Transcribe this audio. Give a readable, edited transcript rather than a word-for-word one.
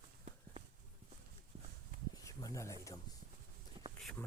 Kishmana la idom.